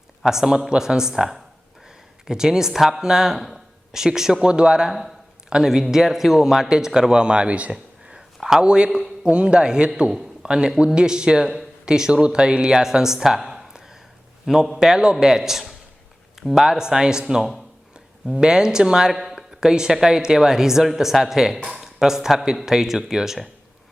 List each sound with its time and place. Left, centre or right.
0.2 s speech: centre
4.9 s a man's voice: centre; by 7.8 s right
8.1 s a sound: centre
8.6 s a man's voice: centre
10.1 s a sound: centre
10.9 s speech: centre
16.6 s speech: centre
19.1 s speech: centre